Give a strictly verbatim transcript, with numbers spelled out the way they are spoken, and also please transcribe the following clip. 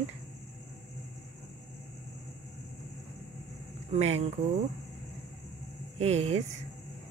Mango is.